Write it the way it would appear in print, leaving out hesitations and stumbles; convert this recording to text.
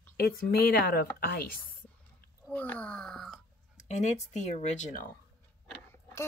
It's made out of ice. Whoa. And it's the original.